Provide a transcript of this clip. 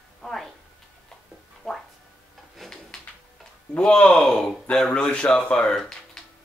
Alright. What? Whoa! That really shot fire.